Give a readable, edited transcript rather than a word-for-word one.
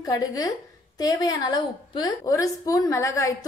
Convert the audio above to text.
கடுகு, தேவையான அளவு உப்பு, ஒரு ஸ்பூன் மிளகாய்.